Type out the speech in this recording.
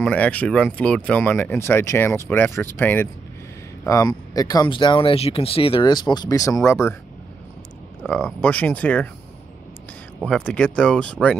I'm going to actually run fluid film on the inside channels, but after it's painted. It comes down, as you can see, there is supposed to be some rubber bushings here. We'll have to get those. Right.